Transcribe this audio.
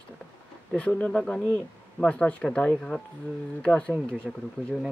したと。で、その中に、まあ確かダイハツが1960年。